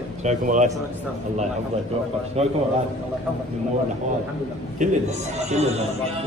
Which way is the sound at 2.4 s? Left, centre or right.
Right.